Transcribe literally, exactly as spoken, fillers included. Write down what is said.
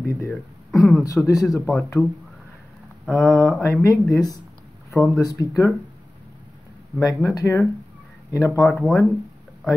Be there. So this is a part two. Uh, I make this from the speaker magnet here. In a part one, I